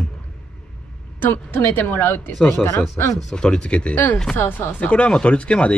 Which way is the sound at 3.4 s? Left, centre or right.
Left.